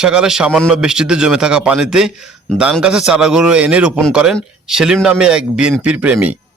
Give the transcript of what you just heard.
সকালে সামান্য বৃষ্টিতে জমে থাকা পানিতে ধান গাছের চারাগুলো এনে রোপণ করেন সেলিম নামে এক বিএনপির প্রেমী।